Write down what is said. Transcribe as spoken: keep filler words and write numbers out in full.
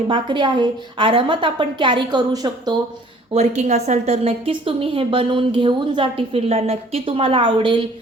भाकरी आहे, आरामात आपण कॅरी करू शकतो. वर्किंग असाल तर नक्कीच तुम्ही हे बनवून घेऊन जा टिफिनला, नक्की तुम्हाला आवडेल.